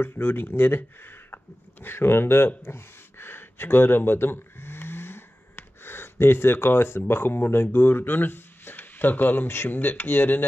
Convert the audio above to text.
O ringleri şu anda çıkaramadım. Neyse kalsın. Bakın buradan gördünüz. Takalım şimdi yerine.